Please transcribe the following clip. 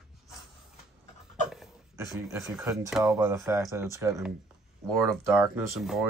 If you couldn't tell by the fact that it's got Lord of Darkness embroidered.